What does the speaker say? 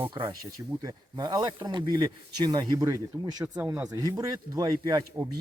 Краще, чи бути на електромобілі, чи на гібриді, тому що це у нас гібрид 2,5 об'єм.